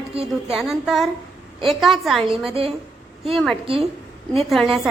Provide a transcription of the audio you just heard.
मटकी धुतल्यानंतर एका चाळणीमध्ये ही मटकी निथळण्यासाठी.